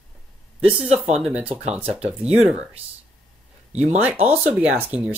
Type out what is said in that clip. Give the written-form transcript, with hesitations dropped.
This is a fundamental concept of the universe. You might also be asking yourself,